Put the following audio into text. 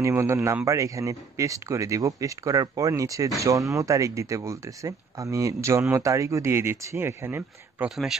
নিবন্ধন নাম্বার এখানে পেস্ট করে দিব। পেস্ট করার পর নিচে জন্ম তারিখ দিতে বলতেছে, আমি জন্ম তারিখও দিয়ে দিচ্ছি। এখানে প্রথমে।